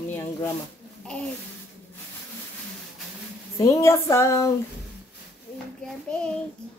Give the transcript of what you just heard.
Me and Grandma. Sing your song. Big.